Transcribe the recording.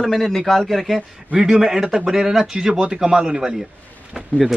मैंने निकाल के रखे हैं, वीडियो में एंड तक बने रहना, चीजें बहुत ही कमाल होने वाली है। ये देखो।